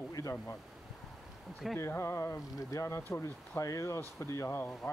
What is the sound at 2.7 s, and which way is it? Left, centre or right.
Speech, left.